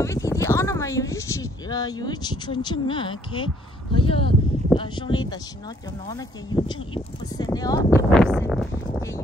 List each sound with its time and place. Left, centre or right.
0.0 s speech: centre